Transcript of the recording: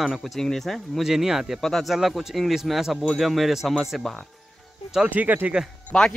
ना कुछ इंग्लिश है, मुझे नहीं आती है, पता चला कुछ इंग्लिश में ऐसा बोल दिया मेरे समझ से बाहर। चल ठीक है, ठीक है, बाकी।